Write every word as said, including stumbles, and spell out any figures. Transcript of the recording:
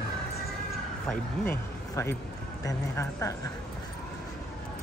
five na eh. five ten na yata.